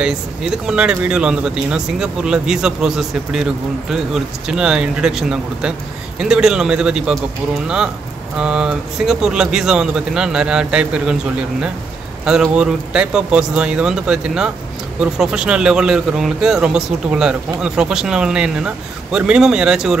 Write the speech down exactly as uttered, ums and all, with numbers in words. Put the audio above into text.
Guys, இதுக்கு முன்னாடி வீடியோவில் வந்து பார்த்தீங்கன்னா சிங்கப்பூரில் வீசா ப்ராசஸ் எப்படி இருக்குன்ட்டு ஒரு சின்ன இன்ட்ரடக்ஷன் தான் கொடுத்தேன். இந்த வீடியோவில் நம்ம எதை பற்றி பார்க்க போகிறோம்னா, சிங்கப்பூரில் வீசா வந்து பார்த்திங்கன்னா நிறையா டைப் இருக்குன்னு சொல்லியிருந்தேன். அதில் ஒரு type of process தான் இது. வந்து பார்த்திங்கன்னா ஒரு ப்ரொஃபஷனல் லெவலில் இருக்கிறவங்களுக்கு ரொம்ப சூட்டபுளாக இருக்கும். அந்த ப்ரொஃபஷனல் லெவல்னால் என்னென்னா, ஒரு மினிமம் யாராச்சும் ஒரு